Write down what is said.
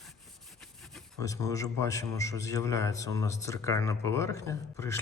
Ось ми вже бачимо, що з'являється у нас дзеркальна поверхня. При